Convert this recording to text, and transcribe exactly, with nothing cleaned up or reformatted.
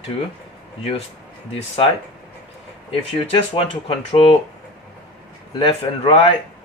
To use this side. If you just want to control left and right.